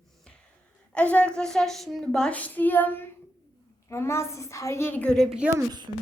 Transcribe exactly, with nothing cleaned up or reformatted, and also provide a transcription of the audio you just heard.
Evet arkadaşlar, şimdi başlayayım. Ama siz her yeri görebiliyor musunuz?